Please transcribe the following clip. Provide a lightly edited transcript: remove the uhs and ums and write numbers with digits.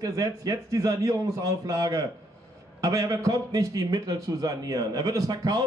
Gesetz, jetzt die Sanierungsauflage. Aber er bekommt nicht die Mittel zu sanieren. Er wird es verkaufen.